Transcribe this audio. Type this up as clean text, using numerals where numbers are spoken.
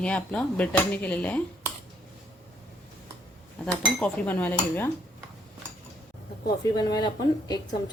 हे आपलं बेटरने केलेलं आहे. आता आपण कॉफी बनवायला घेऊया. कॉफी बनवायला आपण एक चमचा.